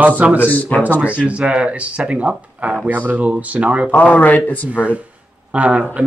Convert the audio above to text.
While Thomas is setting up, we have a little scenario. All right, it's inverted. Let